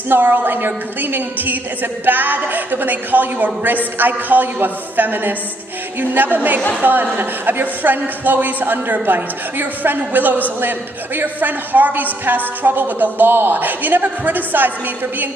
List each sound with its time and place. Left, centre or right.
0.1 s a woman's voice: right